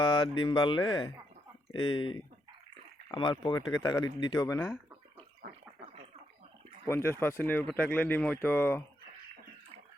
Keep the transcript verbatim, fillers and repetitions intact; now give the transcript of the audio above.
ডিম বাড়লে এই আমার পকেট থেকে টাকা দিতে হবে না। পঞ্চাশ পার্সেন্টের উপর থাকলে ডিম হয়তো।